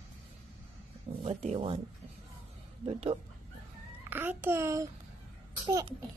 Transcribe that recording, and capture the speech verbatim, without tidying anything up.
What do you want? Dudu. Ate.